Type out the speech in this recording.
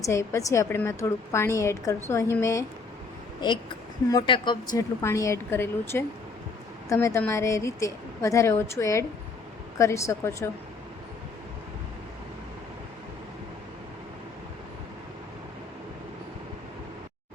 જાય પછી આપણે એમાં થોડુંક પાણી એડ કરશું. અહીં મેં એક મોટા કપ જેટલું પાણી એડ કરેલું છે. તમે તમારે રીતે વધારે ઓછું એડ કરી શકો છો.